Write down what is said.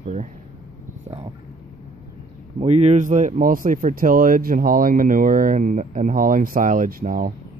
So we use it mostly for tillage and hauling manure and hauling silage now.